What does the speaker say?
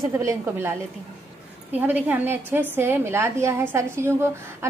सबसे पहले इनको मिला लेती हूँ। तो यहाँ पे देखिए हमने अच्छे से मिला दिया है सारी चीज़ों को। अब